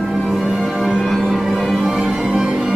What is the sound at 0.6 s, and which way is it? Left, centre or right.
Music, centre.